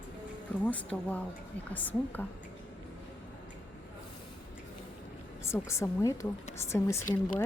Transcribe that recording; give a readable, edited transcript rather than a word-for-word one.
Просто вау, яка сумка. З оксамиту, з цими слінбеками.